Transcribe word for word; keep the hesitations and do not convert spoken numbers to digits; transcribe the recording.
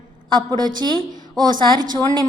అప్పుడొచ్చి ఓసారి చూడండి.